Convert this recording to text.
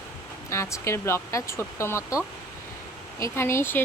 আজকের ব্লগটা ছোট্ট মতো এখানেই শেষ।